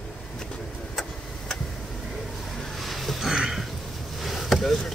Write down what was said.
Those are